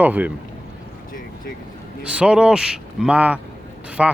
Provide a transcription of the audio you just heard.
Soros ma twarz.